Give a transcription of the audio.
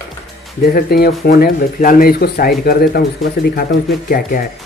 देख सकते हैं ये फ़ोन है। फिलहाल मैं इसको साइड कर देता हूँ, उसके बाद से दिखाता हूँ इसमें क्या क्या है।